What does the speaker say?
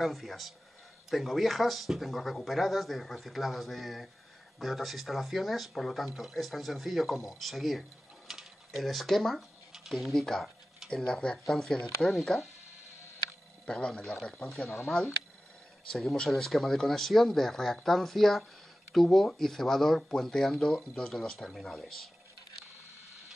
Reactancias. Tengo viejas, tengo recuperadas, recicladas de otras instalaciones, por lo tanto es tan sencillo como seguir el esquema que indica en la reactancia electrónica, perdón, en la reactancia normal. Seguimos el esquema de conexión de reactancia, tubo y cebador puenteando dos de los terminales.